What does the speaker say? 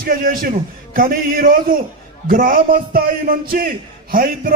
చేసిర్రు. కానీ ఈరోజు గ్రామ స్థాయి నుంచి హైదరాబాద్.